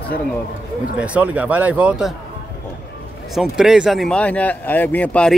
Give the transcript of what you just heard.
09. Muito bem, é só ligar. Vai lá e volta. São três animais, né? A eguinha parida.